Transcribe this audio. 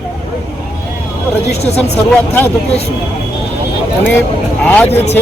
Registration શરૂઆત થાય તો કહીશું. અને આ જે છે.